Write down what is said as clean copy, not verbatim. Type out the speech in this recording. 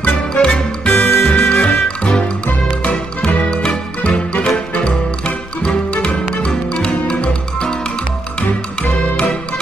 (no speech)